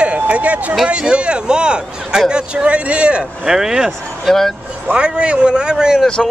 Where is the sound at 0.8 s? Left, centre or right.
Right.